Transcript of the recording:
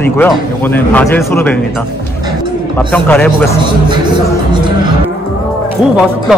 이고요. 요거는 바질 소르베입니다. 맛평가를 해보겠습니다. 오, 맛있다.